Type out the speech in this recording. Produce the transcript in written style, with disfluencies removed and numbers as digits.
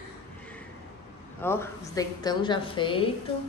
Ó, os deitão já feito.